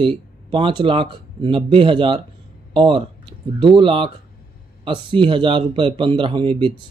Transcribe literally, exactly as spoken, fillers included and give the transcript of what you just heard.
पाँच लाख नब्बे हज़ार और दो लाख अस्सी हज़ार रुपये पंद्रहवें वित्त।